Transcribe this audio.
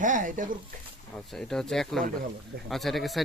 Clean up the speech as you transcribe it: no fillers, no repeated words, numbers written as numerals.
হ্যাঁ, এটা। আচ্ছা, এটা হচ্ছে 1 নাম্বার। আচ্ছা, এটাকে।